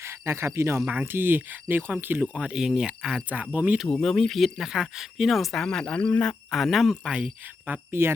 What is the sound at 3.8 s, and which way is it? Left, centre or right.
Speech, centre.